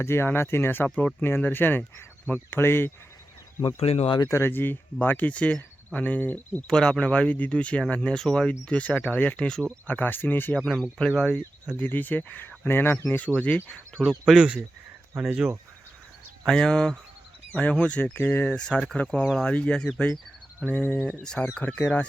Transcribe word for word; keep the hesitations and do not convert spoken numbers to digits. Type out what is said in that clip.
હજી આનાથી નેસા પ્લોટની અંદર છે ને મગફળી મગફળીનું વાવેતર હજી બાકી છે અને ઉપર આપણે વાવી દીધું છે. આના નેસો વાવી દીધો છે, આ ઢાળિયા નેસું, આ ઘાસથી નેસી આપણે મગફળી વાવી દીધી છે અને એના નેસું હજી થોડુંક પડ્યું છે. અને જો અહીંયા અહીંયા શું છે કે સાર ખડકવાવાળા આવી ગયા છે ભાઈ, અને સાર ખડકેરા.